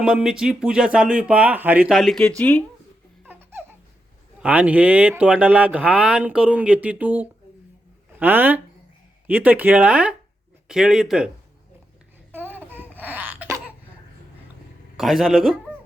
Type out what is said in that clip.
मम्मीची पूजा चालू आहे पा हरितालिकेची. आणि हे तोंडाला घाण करून घेती तू. हा, इथं खेळ, हा खेळ इथं. काय झालं ग?